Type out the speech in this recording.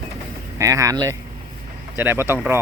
ให้อาหารเลย จะได้บ่ต้องรอ